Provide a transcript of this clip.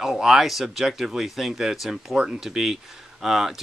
Oh, I subjectively think that it's important to